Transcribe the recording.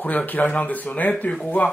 これが嫌いなんですよねっていう子が。